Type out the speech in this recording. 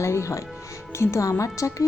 হয়, কিন্তু আমার চাকরি।